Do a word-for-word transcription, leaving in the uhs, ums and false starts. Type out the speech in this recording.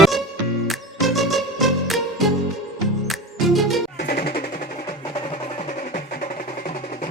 (no speech)